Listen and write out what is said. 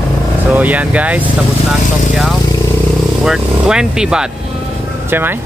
So yan guys, tapos na ang Tokyo. Worth 20 baht. ใช่ไหม?